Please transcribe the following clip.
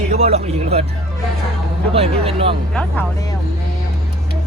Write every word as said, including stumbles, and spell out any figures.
ก็บ่ลองอีกรถ ก็บ่ให้ผู้เป็นน้อง แล้วเถาแล้ว